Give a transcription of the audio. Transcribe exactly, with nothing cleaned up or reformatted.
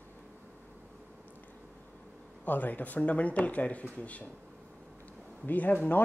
All right, a fundamental clarification. We have not